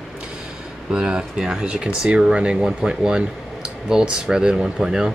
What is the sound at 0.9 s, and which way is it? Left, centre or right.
Speech, centre.